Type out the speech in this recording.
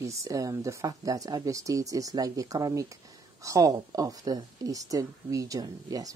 Is the fact that Abia State is like the economic hub of the eastern region. Yes.